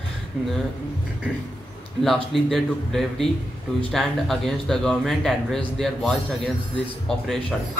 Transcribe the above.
Lastly, they took bravery to stand against the government and raise their voice against this oppression.